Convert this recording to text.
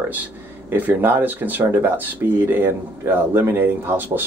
If you're not as concerned about speed and eliminating possible